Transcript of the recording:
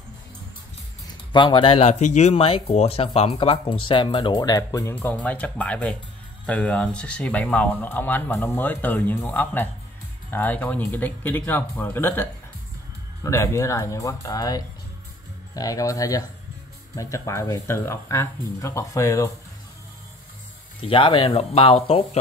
Vâng, và đây là phía dưới máy của sản phẩm, các bác cùng xem độ đẹp của những con máy chất bãi về từ sexy bảy màu, nó óng ánh và nó mới từ những con ốc này. Đấy, các bác nhìn cái đít không, rồi cái đít ấy, nó đẹp như thế này nha các bác. Đấy, đây các bác thấy chưa, máy chất bãi về từ ốc ác nhìn rất là phê luôn. Thì giá bên em là bao tốt cho.